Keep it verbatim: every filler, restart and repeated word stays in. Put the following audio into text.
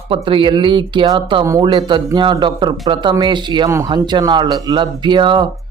ಆಸ್ಪತ್ರೆಯಲ್ಲಿ ಖ್ಯಾತ ಮೂಳೆ ತಜ್ಞ ಡಾಕ್ಟರ್ ಪ್ರಥಮೇಶ್ ಎಂ ಹಂಚನಾಳ್ ಲಭ್ಯ.